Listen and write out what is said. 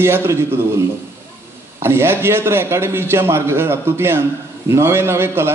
तियात्र जितो दवरलो आनी ह्या तियात्र एकाडमीच्या मार्ग हातूंतल्यान नवे नवे कला.